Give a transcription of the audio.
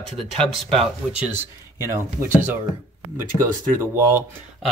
To the tub spout, which is, you know, which goes through the wall.